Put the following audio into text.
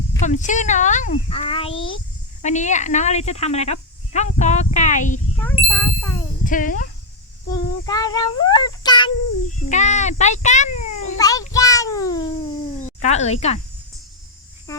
ผมชื่อน้อง ไอ วันนี้น้องอลิสจะทำอะไรครับ ท่องกอไก่ ต้องต่อไก่ ถึง กินกระวุกัน กันไปกัน ไปกัน ก็เอ๋ยก่อน